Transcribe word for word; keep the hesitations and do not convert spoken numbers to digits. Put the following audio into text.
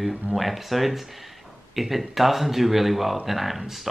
More episodes. If it doesn't do really well, then I'm stopping.